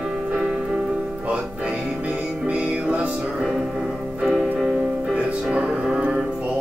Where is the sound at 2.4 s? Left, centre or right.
Right.